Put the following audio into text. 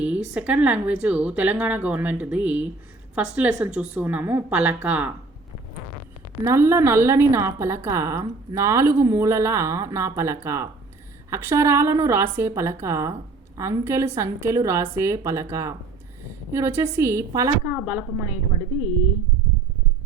Second language Telangana గవర్నమెంట్ది first lesson చూస్తూ ఉన్నాము. పలక. నల్ల నల్లని నా పలక, నాలుగు మూలల నా పలక, అక్షరాలను రాసే పలక, అంకెలు సంఖ్యలు రాసే పలక. ఇక్కడ వచ్చేసి పలక బలపం అనేటువంటిది.